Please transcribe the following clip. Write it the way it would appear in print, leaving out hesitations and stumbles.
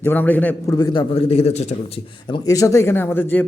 যেমন আমরা এখানে পূর্বে কিন্তু আপনাদেরকে দেখে দেওয়ার চেষ্টা করছি। এবং এর সাথে এখানে আমাদের যে